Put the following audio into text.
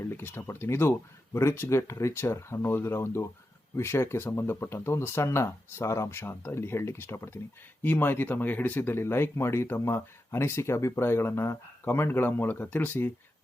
ಹೇಳಲಿಕ್ಕೆ ಇಷ್ಟಪಡ್ತೀನಿ. ಇದು rich get richer ಅನ್ನೋದರ ಒಂದು ವಿಷಯಕ್ಕೆ ಸಂಬಂಧಪಟ್ಟಂಥ ಒಂದು ಸಣ್ಣ ಸಾರಾಂಶ ಅಂತ ಇಲ್ಲಿ ಹೇಳಲಿಕ್ಕೆ ಇಷ್ಟಪಡ್ತೀನಿ. ಈ ಮಾಹಿತಿ ತಮಗೆ ಹಿಡಿಸಿದ್ದಲ್ಲಿ ಲೈಕ್ ಮಾಡಿ, ತಮ್ಮ ಅನಿಸಿಕೆ ಅಭಿಪ್ರಾಯಗಳನ್ನು ಕಮೆಂಟ್ಗಳ ಮೂಲಕ ತಿಳಿಸಿ.